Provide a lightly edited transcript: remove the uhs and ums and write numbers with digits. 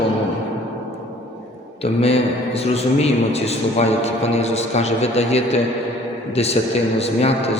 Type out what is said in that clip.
То ми зрозуміємо ці слова, які Пан Ісус каже: ви даєте десятину з м'яти,